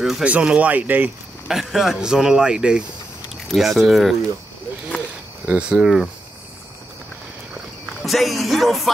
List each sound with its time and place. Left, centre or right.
0.2 s speech: centre
1.5 s speech: centre
3.5 s music: centre
5.5 s speech: centre
8.0 s music: centre